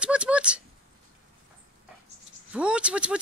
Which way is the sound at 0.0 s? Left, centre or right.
Centre.